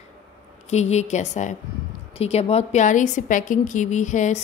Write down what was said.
कि ये कैसा है। ठीक है, बहुत प्यारी सी पैकिंग की हुई है।